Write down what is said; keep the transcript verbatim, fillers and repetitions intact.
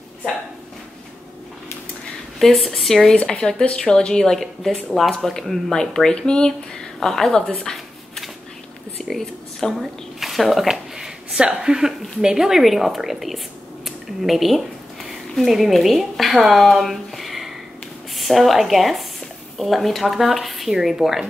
So this series, I feel like this trilogy, like this last book might break me. Uh, I love this. I love this series so much. So, okay. So maybe I'll be reading all three of these. Maybe, maybe, maybe. Um, so I guess let me talk about Furyborn.